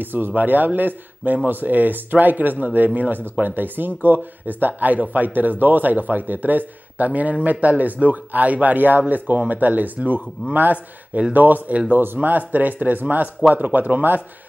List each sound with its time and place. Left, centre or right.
0.0 s speech: right